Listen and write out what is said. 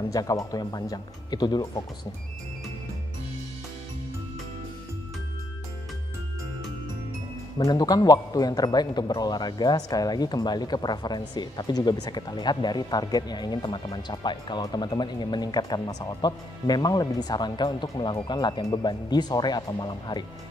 Jangka waktu yang panjang. Itu dulu fokusnya. Menentukan waktu yang terbaik untuk berolahraga, sekali lagi kembali ke preferensi, tapi juga bisa kita lihat dari target yang ingin teman-teman capai. Kalau teman-teman ingin meningkatkan massa otot, memang lebih disarankan untuk melakukan latihan beban di sore atau malam hari.